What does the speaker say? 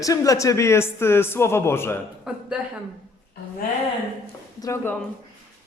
Czym dla Ciebie jest Słowo Boże? Oddechem. Amen. Drogą.